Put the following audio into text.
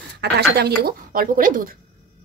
আর তার সাথে আমি দিয়ে দেবো অল্প করে দুধ।